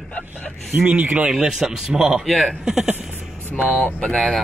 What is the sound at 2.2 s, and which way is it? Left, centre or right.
Speech, centre.